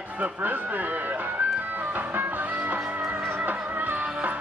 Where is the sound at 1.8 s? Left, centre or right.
Right.